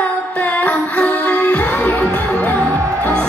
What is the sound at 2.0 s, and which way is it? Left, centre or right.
Music, left.